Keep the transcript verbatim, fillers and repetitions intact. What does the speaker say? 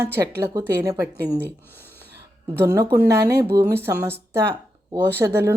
చెట్లకు తేనె పట్టింది. దున్నకుండానే భూమి సమస్త ఓషధులను.